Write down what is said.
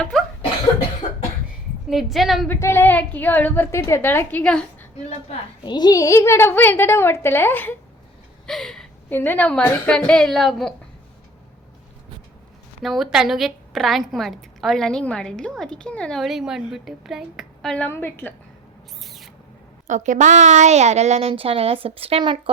ಅಪ್ಪು ನಿಜ ನಂಬಿಟ್ಟಳೆ ಆಕಿಗೆ ಅಳು ಬರ್ತೈತಿ ಎದ್ದಳಕ್ಕೀಗ. ಇಲ್ಲಪ್ಪ. ಈಗ ನೋಡಪ್ಪು ಎಂತ ಮಾಡ್ತಾಳೆ. ಇನ್ನು ನಾವು ಮಲ್ಕಂಡೇ ಇಲ್ಲ ಅಮ್ಮು. ನಾವು ತನುಗೆ ಪ್ರ್ಯಾಂಕ್ ಮಾಡಿದ್ವಿ. ಅವಳು ನನಗೆ ಮಾಡಿದ್ಲು, ಅದಕ್ಕೆ ನಾನು ಅವಳಿಗೆ ಮಾಡಿಬಿಟ್ಟೆ ಪ್ರ್ಯಾಂಕ್. ಅವಳು ನಂಬಿಟ್ಲು. ಓಕೆ, ಬಾಯ್. ಯಾರೆಲ್ಲ ನನ್ನ ಚಾನಲ್ ಸಬ್ಸ್ಕ್ರೈಬ್ ಮಾಡ್ಕೊ.